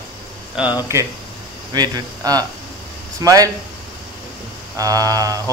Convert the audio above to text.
Okay. Wait, wait. Smile.